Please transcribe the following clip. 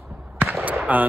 And